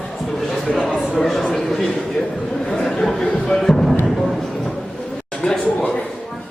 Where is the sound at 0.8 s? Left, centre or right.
Centre.